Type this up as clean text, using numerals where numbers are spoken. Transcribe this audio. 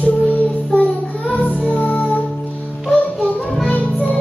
Fără casă, uite numai.